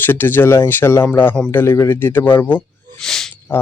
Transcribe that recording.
জেলা ইনশাল্লাহ আমরা হোম ডেলিভারি দিতে পারবো।